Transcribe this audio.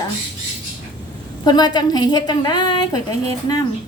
เพิ่นว่าจั่งให้เฮ็ดจั่งใด ข้อยก็เฮ็ดนำ